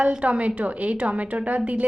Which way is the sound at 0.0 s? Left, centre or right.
Right.